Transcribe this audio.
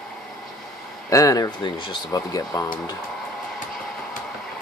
And everything's just about to get bombed.